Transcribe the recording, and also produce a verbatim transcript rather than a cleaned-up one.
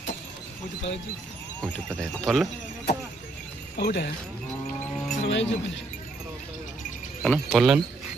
ఒకటి పదహైదు. ఒకటి పదహైదు. పళ్ళు? ఒకటే అరవై ఐదు చెప్పండి. అన్న, పళ్ళను?